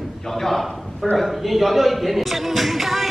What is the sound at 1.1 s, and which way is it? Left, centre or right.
Speech, centre.